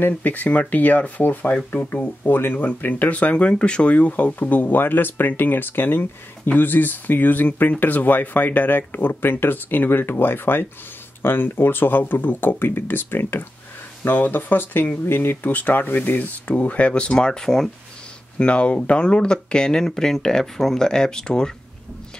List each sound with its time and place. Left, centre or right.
0.0 s speech: left
2.5 s speech: left; by 17.6 s centre
18.4 s speech: left